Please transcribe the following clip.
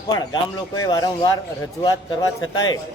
પણ ગામ લોકોએ વારંવાર રજૂઆત કરવા છતાંય.